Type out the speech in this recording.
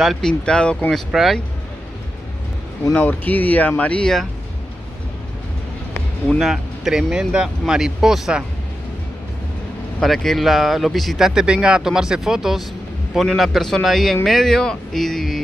Pintado con spray, una orquídea amarilla, una tremenda mariposa para que los visitantes vengan a tomarse fotos. Pone una persona ahí en medio y